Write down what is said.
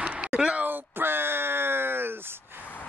Lopez!